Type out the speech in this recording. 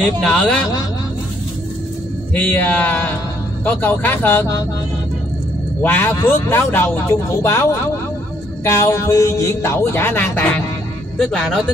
Nghiệp nợ á thì có câu khác hơn: quả phước đáo đầu chung thủ báo, cao phi diễn tẩu giả nan tàn. Tức là nói tính.